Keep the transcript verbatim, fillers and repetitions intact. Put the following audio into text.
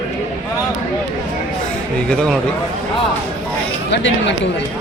ಈಗ ಇದಾವೆ ನೋಡಿ.